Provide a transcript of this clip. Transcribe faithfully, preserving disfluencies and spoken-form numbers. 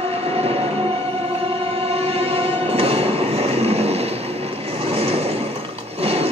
(no speech)